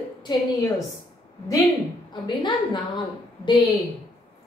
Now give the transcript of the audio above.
10 years. தின் அப்படின்னா நாள், டே.